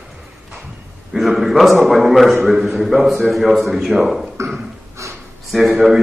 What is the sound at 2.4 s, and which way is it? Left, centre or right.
A man's voice, centre.